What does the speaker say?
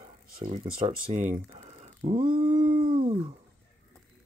So we can start seeing, ooh.